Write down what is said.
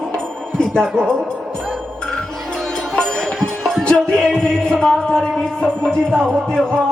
পিতা গো, যদি এই বিশ্ব মাতার বিশ্ব পূজিতা হতে হয়।